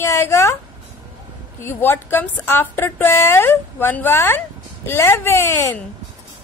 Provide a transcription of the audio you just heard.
आएगा। What comes after 12? 1 1 11.